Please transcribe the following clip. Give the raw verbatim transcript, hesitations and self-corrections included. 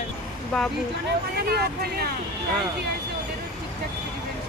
বাবু। ওদেরই ওখানে টুয়েলভ ইয়ার্সে ওদেরও ঠিকঠাক সিটিজেনশিপ।